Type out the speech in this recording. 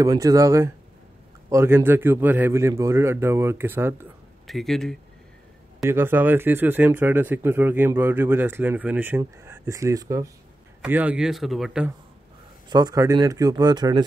Bunches आ गए organza के ऊपर हैवीली एम्ब्रॉयडर्ड अड्डा वर्क के साथ, ठीक है जी। ये कफ्स आ गए स्लीव्स के same thread and sequence work की embroidery with excellent finishing sleeves का। ये आ गया इसका दुपट्टा सॉफ्ट खाड़ी नेट के ऊपर थ्रेड।